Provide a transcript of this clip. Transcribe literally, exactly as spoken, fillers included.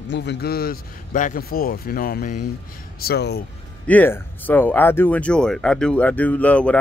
Moving goods back and forth, you know what I mean? So, yeah, so I do enjoy it. I do, I do love what I